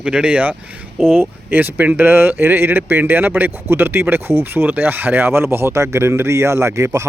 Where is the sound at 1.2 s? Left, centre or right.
Right.